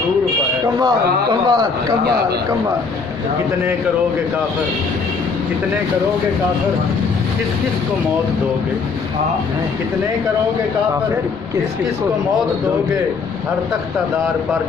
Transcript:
ضرور پائے۔ کمال، کمال، کمال، کمال۔ کتنے کرو گے کافر، کتنے کرو گے کافر، کس کس کو موت دو گے؟ کتنے کرو گے کافر، کس کس کو موت دو گے؟ ہر تختہ دار پر۔